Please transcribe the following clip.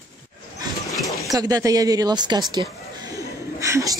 Когда-то я верила в сказки.